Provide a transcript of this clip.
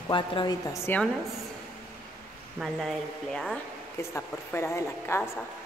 Cuatro habitaciones, más la de empleada que está por fuera de la casa.